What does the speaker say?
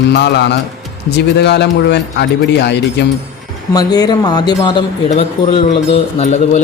നാളാണ്. ജീവിതകാലം മുഴുവൻ അടിപിടിയായിരിക്കും. മകേരം ആദ്യപാദം ഇടവക്കൂറിലുള്ളത് നല്ലതുപോലെ.